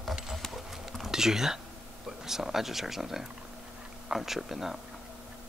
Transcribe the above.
Did you hear that? So I just heard something. I'm tripping out.